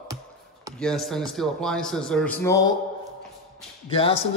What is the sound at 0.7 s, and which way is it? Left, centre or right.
Speech, centre.